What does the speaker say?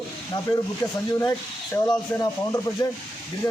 నా పేరు బుక్కే సంజీవ్ నాయక్, సేవాలాల్ సేన ఫౌండర్ ప్రెసిడెంట్, గిరిజన.